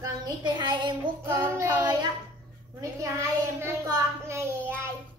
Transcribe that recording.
Con nghĩ cho hai em của con thôi á. Con nghĩ cho hai em của con. Này gì đây?